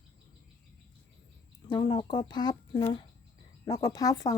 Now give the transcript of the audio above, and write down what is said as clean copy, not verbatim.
แล้วเราก็พับเนาะ เราก็พับฝั่ง